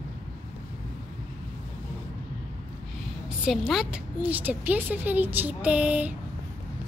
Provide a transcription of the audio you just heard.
Semnat niște piese fericite!